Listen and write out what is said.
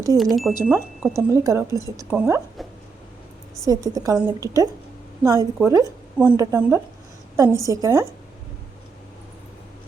இதுலேயும் கொஞ்சமாக கொத்தமல்லி கருவேப்பிலை சேர்த்துக்கோங்க. சேர்த்து இதை கலந்து விட்டுட்டு நான் இதுக்கு ஒரு 1.5 டம்ளர் தண்ணி சேர்க்குறேன்.